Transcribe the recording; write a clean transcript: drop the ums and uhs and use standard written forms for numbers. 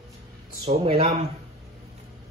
Số 15.